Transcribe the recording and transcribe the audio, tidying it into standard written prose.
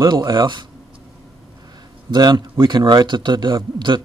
Little f, then we can write that the